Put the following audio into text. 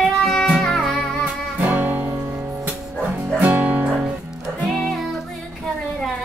Eyes. Pale blue colored eyes.